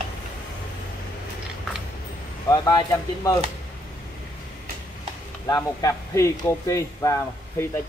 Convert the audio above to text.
Rồi 390 là một cặp Hikoki và Hitachi.